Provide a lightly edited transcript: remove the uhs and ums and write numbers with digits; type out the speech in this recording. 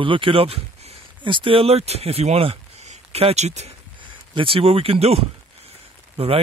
Look it up and stay alert if you want to catch it. Let's see what we can do. But right